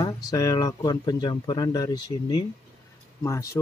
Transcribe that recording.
Saya lakukan penjumperan dari sini masuk.